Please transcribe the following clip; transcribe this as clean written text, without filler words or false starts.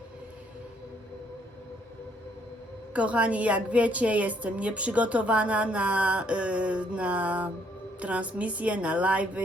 Kochani, jak wiecie, jestem nieprzygotowana na transmisję, na live.